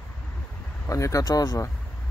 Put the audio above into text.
Panie Kaczorze.